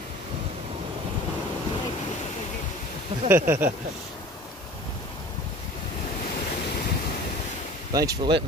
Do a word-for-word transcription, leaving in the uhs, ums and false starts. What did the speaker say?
Thanks for letting